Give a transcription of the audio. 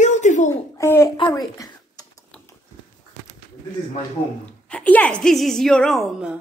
Beautiful area. This is my home. Yes, this is your home.